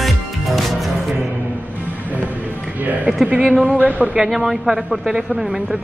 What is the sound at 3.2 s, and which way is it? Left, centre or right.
Speech, right.